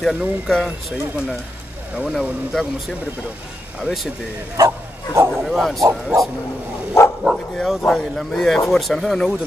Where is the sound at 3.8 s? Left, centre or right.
Centre.